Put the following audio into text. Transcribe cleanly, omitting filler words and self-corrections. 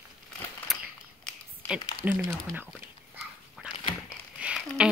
And no, we're not opening it. We're not gonna open it.